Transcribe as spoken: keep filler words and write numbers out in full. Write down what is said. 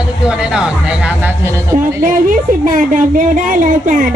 ทุกตัวแน่นอนนะครับนะเชิญ ดอกเดียวยี่สิบบาทดอกเดียวได้เลยจ้ะ